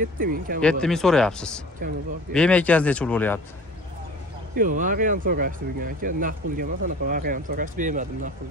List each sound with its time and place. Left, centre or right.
0.0 s speech: right
0.6 s speech: centre
1.8 s speech: right
2.3 s speech: centre
4.6 s speech: right